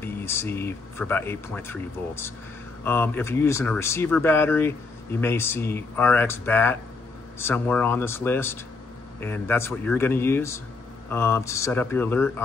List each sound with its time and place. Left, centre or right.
0.0 s speech: centre